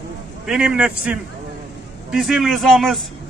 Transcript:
Benim nefsim, bizim rızamız.